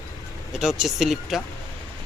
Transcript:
এটা হচ্ছে স্লিপটা।